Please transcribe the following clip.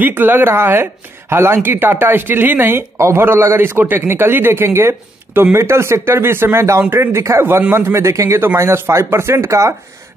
Week लग रहा है। हालांकि टाटा स्टील ही नहीं, ओवरऑल अगर इसको टेक्निकली देखेंगे तो मेटल सेक्टर भी इस समय डाउन ट्रेंड दिखा है। 1 मंथ में देखेंगे तो -5% का।